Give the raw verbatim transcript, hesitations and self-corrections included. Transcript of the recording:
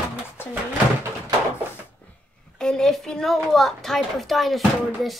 This to me. And if you know what type of dinosaur this